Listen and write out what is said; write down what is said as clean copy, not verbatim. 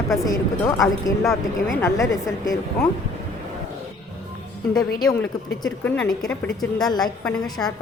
பசை இருக்குதோ அதுக்கு எல்லாத்துக்குமே நல்ல ரிசல்ட் இருக்கும். இந்த வீடியோ உங்களுக்கு பிடிச்சிருக்குன்னு நினைக்கிறேன். பிடிச்சிருந்தால் லைக் பண்ணுங்கள், ஷேர்.